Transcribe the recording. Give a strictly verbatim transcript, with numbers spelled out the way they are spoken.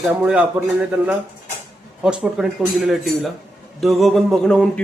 त्यामुळे अपर्णाने त्यांना hotspot connect करून दिलेलं आहे टी व्हीला. दोघं पण मग्न होऊन.